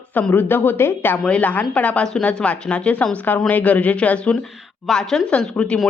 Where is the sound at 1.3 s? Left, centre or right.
Left.